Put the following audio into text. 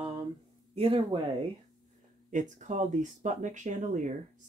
Either way, it's called the Sputnik Chandelier.